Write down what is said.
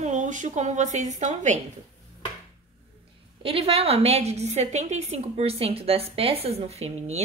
Luxo, como vocês estão vendo. Ele vai a uma média de 75% das peças no feminino.